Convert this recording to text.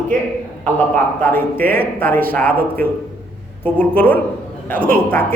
আল্লাহ পাক তার এই ত্যাগ, তার এই শাহাদতকে কবুল করুন এবং তাকে।